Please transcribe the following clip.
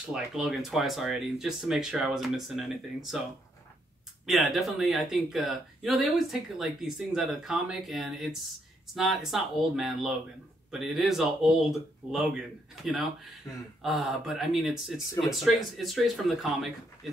Like Logan twice already, just to make sure I wasn't missing anything. So yeah, definitely. I think you know, they always take like these things out of the comic, and it's not old man Logan, but it is an old Logan, you know. But I mean, it strays from the comic.